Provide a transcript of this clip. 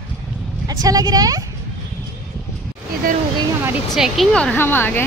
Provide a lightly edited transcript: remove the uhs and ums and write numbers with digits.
अच्छा लग रहा है। इधर हो गई हमारी चेकिंग और हम आ गए।